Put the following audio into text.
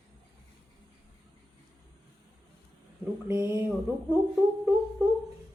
ลุกเร็ว ลุก ลุก ลุก ลุก ลุก